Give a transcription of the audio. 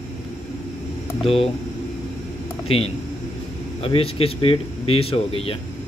2, 3। अभी इसकी स्पीड 20 हो गई है।